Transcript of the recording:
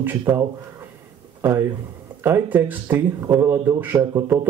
Čítal aj texty oveľa dlhšie ako toto.